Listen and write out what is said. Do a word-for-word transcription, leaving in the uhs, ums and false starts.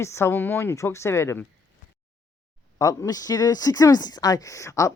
Savunma oyunu çok severim. altmış yedi seksen sekiz ay.